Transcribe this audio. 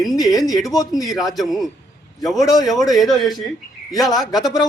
ఏంది ఎడిపోతుంది ఈ రాజ్యము? ఎవడో ఎవడో ఏదో చేసి ఇవాళ గత